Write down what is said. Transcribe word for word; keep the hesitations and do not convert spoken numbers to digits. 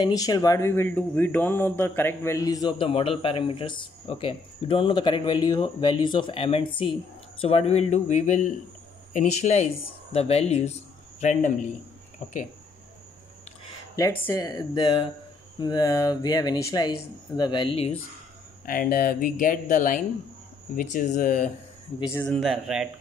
Initial, what we will do, we don't know the correct values of the model parameters. Okay, we don't know the correct value values of M and C. So what we will do, we will initialize the values randomly. Okay, let's say the, the we have initialized the values and uh, we get the line which is uh, which is in the red.